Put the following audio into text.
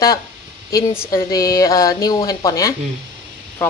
In the new handphone ya. From.